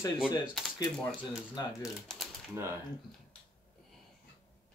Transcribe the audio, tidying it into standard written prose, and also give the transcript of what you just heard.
Say the skid marks in it is not good. No.